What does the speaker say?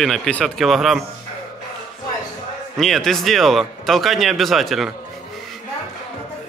На 50 килограмм. Нет, ты сделала. Толкать не обязательно.